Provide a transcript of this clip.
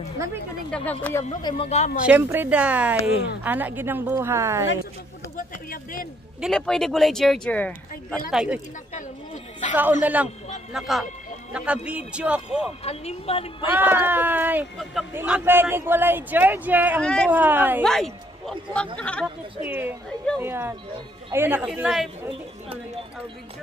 Labi ganing daghang uyab no kay magamay. Siyempre, day. Anak gid ang buhay. Nagsutuputugot ay uyab din. Dili pwede gulay jerjer. Ay Patay. Uy, inakal mo. Sao na lang. Naka-video ako. Animal ba? Hi! Dili pwede gulay jerjer ang buhay. Ay! Buwang ka. Bakit eh? Ayan. Ayan, naka-video. Live.